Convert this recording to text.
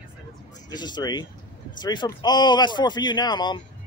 This is 3. 3 from... Oh, that's 4 for you now, Mom.